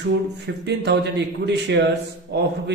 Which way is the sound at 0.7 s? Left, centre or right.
Right.